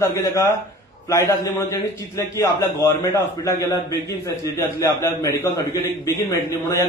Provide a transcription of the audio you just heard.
तारखेर ताका फ्लायट आसली म्हणून तेणी चिंतलें की आपल्या गव्हर्मेंट हॉस्पिटलाक गेल्यार बेगीन फेसिलिटी जातली, आपल्याक मेडिकल सर्टिफिकेट बेगीन मेळटली म्हणून ह्या.